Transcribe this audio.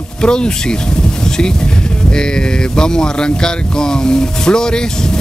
Producir, ¿sí? Vamos a arrancar con flores.